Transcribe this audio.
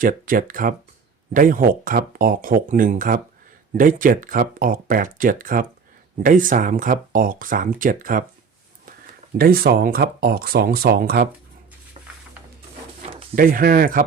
77 ครับ ได้ 6 ครับ ออก 61 ครับ ได้ 7 ครับ ออก 87 ครับ ได้ 3 ครับ ออก 37 ครับ ได้ 2 ครับ ออก 22 ครับ ได้ 5 ครับ